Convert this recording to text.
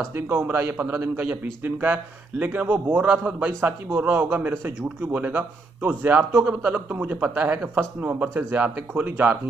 10 दिन का उम्रा या 15 दिन का या 20 दिन का है, लेकिन वो बोल रहा था तो भाई सच ही बोल रहा होगा, मेरे से झूठ क्यों बोलेगा। तो ज़ियारतों के मुतल्लिक तो मुझे पता है कि 1 नवंबर से ज़ियारतें खोली जा रही।